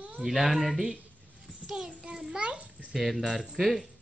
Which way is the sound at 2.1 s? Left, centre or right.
Centre.